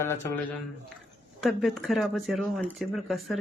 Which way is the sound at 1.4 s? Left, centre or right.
Centre.